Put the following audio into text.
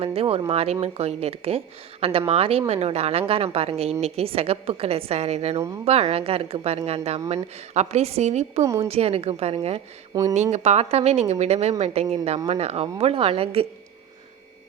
வந்து ஒரு மாரியம்மன் கோயில் இருக்குது. அந்த மாரியம்மனோட அலங்காரம் பாருங்கள். இன்றைக்கி சிகப்பு கலர் சாரீல ரொம்ப அழகாக இருக்குது பாருங்கள். அந்த அம்மன் அப்படியே சிரிப்பு மூஞ்சியாக இருக்குது பாருங்கள். நீங்கள் பார்த்தாவே நீங்கள் விடவே மாட்டீங்க இந்த அம்மனை, அவ்வளோ அழகு.